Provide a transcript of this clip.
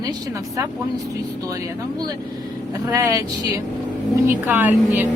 Знищена вся повністю історія. Там були речі унікальні.